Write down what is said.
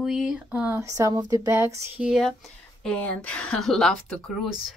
Some of the bags here, and I love to cruise.